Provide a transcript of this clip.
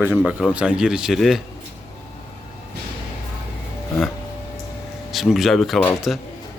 Babacım bakalım sen gir içeri. Heh. Şimdi güzel bir kahvaltı.